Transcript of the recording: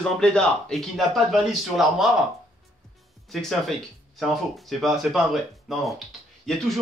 Un blédard et qui n'a pas de valise sur l'armoire, c'est que c'est un fake, c'est un faux, c'est pas un vrai. Non, non. Il y a toujours